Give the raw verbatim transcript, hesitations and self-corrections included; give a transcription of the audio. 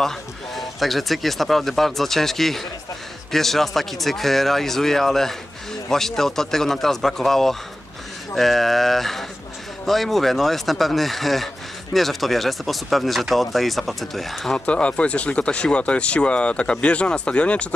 Także cykl jest naprawdę bardzo ciężki. Pierwszy raz taki cykl realizuję, ale właśnie to, to, tego nam teraz brakowało. Eee, no i mówię, no jestem pewny, nie że w to wierzę, jestem po prostu pewny, że to odda i zaprocentuje. A, to, a powiedz jeszcze tylko, ta siła to jest siła taka bieżna na stadionie, czy to